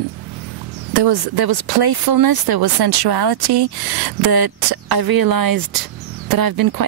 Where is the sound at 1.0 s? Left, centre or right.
Right.